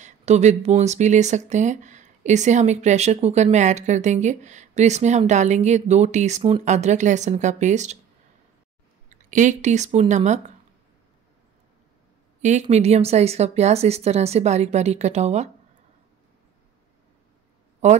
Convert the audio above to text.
तो with bones भी ले सकते हैं। इसे हम एक प्रेशर कुकर में ऐड कर देंगे। फिर इसमें हम डालेंगे 2 टीस्पून अदरक लहसुन का पेस्ट, 1 टीस्पून नमक, एक मीडियम साइज़ का प्याज इस तरह से बारीक बारीक कटा हुआ और